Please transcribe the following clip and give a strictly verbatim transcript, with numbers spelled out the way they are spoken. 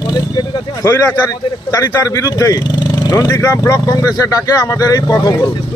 স্বৈরাচারিতার বিরুদ্ধে নন্দীগ্রাম ব্লক কংগ্রেসের ডাকে আমাদের এই পথ অবরোধ।